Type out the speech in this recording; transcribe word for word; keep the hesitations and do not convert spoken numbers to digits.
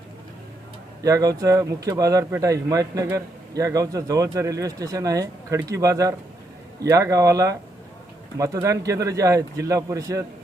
या गावचं मुख्य बाजारपेठ आहे हिमायतनगर. या गावचं जवळचं रेल्वे स्टेशन आहे खडकी बाजार. या गावाला मतदान केंद्र जे आहेत जिल्हा परिषद.